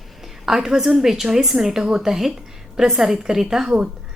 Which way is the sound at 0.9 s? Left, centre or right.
Centre.